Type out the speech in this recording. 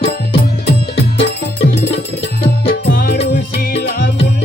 पारुशीला.